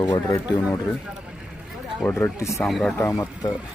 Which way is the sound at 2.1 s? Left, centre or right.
Left.